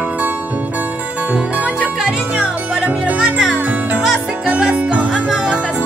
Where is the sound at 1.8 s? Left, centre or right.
Centre.